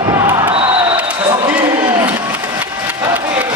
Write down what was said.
최성기.